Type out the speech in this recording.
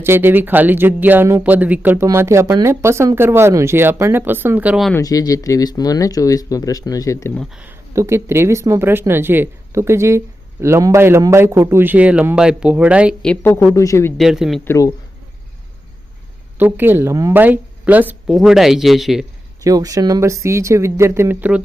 રચાય તેવી ખાલી જગ્યા અનુપદ વિકલ્પમાંથી આપણને પસંદ કરવાનું છે, આપણને પસંદ કરવાનું છે જે 23મો અને 24મો પ્રશ્ન છે તેમાં. તો કે 23મો પ્રશ્ન છે, તો કે જે લંબાઈ, લંબાઈ ખોટું છે, લંબાઈ પહોળાઈ એ પણ ખોટું છે વિદ્યાર્થી મિત્રો. તો કે લંબાઈ પ્લસ પહોળાઈ જે છે, જે option number C છે વિદ્યાર્થી મિત્રો.